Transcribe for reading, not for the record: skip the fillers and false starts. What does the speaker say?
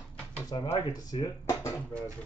First time I get to see it.